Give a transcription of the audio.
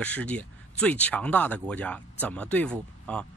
世界最强大的国家怎么对付啊？